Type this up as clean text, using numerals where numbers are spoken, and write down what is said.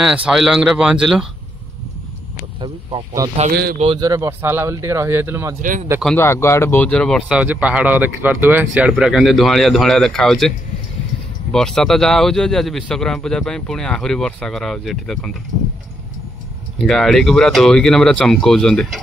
ସଇଲଙ୍ଗରେ ପହଞ୍ଚିଲୁ। ତଥାପି ବହୁତ ଜୋରେ ବର୍ଷା ହେଲା ବୋଲି ଟିକେ ରହିଯାଇଥିଲୁ ମଝିରେ। ଦେଖନ୍ତୁ, ଆଗ ଆଡ଼େ ବହୁତ ଜୋରେ ବର୍ଷା ହଉଛି। ପାହାଡ଼ ଦେଖିପାରୁଥିବେ, ସିଆଡ଼େ ପୁରା କେମିତି ଧୂଆଁଳିଆ ଧୂଆଁଳିଆ ଦେଖାଯାଉଛି। ବର୍ଷା ତ ଯାହା ହଉଛି ହଉଛି, ଆଜି ବିଶ୍ୱକର୍ମା ପୂଜା ପାଇଁ ପୁଣି ଆହୁରି ବର୍ଷା କରାହଉଛି ଏଠି। ଦେଖନ୍ତୁ, ଗାଡ଼ିକୁ ପୁରା ଧୋଇକିନା ପୁରା ଚମକଉଛନ୍ତି।